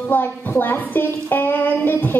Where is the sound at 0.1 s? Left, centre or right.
Left.